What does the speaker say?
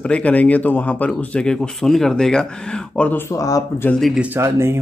Spray करेंगे तो वहाँ पर उस जगह को सुन्न कर देगा और दोस्तों आप जल्दी डिस्चार्ज नहीं।